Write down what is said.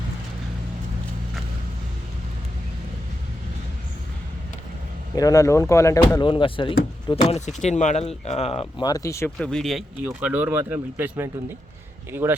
మీరు ఏమైనా లోన్ కావాలంటే కూడా లోన్ వస్తుంది. 2016 model Maruti Swift VDI. ఈ ఒక్క డోర్ మాత్రం రీప్లేస్మెంట్ ఉంది. ఇది కూడా.